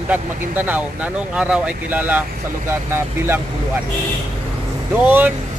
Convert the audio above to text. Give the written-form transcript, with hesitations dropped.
Maguindanao na noong araw ay kilala sa lugar na bilang Buluan. Doon